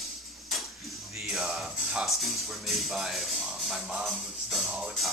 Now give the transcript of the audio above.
The costumes were made by my mom, who's done all the